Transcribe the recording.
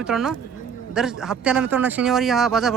मित्रांनो, दर हप्त्याला मित्रांनो शनिवारी हा बाजार.